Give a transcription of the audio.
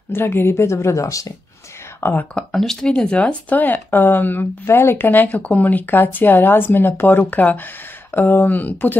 Drage ribe, dobrodošli. Ovako, ono što vidim za vas to je velika neka komunikacija, razmena poruka putem.